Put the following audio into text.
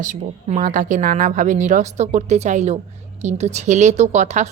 আসবো। মা তাকে নানাভাবে নিরস্ত করতে চাইল, কিন্তু ছেলে তো কথা।